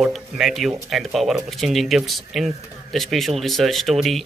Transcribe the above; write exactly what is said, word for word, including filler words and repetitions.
Mateo and the power of exchanging gifts in the special research story.